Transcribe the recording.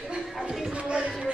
Everything's a little easier.